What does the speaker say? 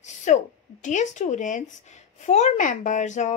So, dear students, four members of